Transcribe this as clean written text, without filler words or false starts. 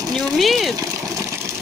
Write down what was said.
Не умеет?